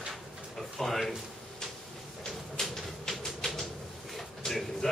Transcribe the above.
Affine Jenkins.